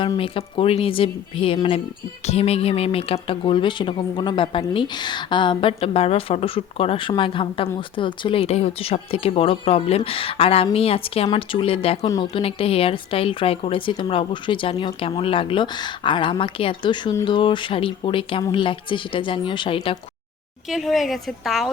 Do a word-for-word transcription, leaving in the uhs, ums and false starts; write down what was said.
আর makeup করিনি যে মানে ঘেমে ঘেমে মেকআপটা গলবে সেরকম কোনো ব্যাপার নেই, বাট বারবার ফটোশ্যুট করার সময় ঘামটা মুছতে হচ্ছিলো, এটাই হচ্ছে সবথেকে বড় প্রবলেম। আর আমি আজকে আমার চুলে দেখো নতুন একটা hair style try করেছি, তোমরা অবশ্যই জানিও কেমন লাগলো। আর আমাকে এত সুন্দর শাড়ি পরে কেমন লাগছে সেটা জানিও। শাড়িটা বিকেল হয়ে গেছে তাও।